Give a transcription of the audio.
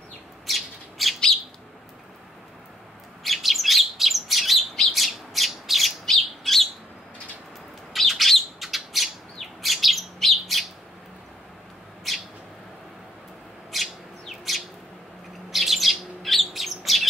(no speech)